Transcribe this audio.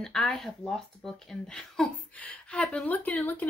And I have lost a book in the house. I have been looking and looking.